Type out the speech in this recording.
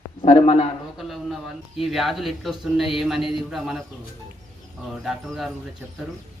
సరే, మన లోకల్లో ఉన్న వాళ్ళు ఈ వ్యాధులు ఎట్లా వస్తున్నాయి ఏమనేది కూడా మనకు డాక్టర్ గారు కూడా చెప్తారు.